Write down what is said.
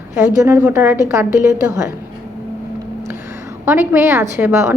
একজনের voter ID card দিলেই তো হয়। অনেক মেয়ে আছে বা।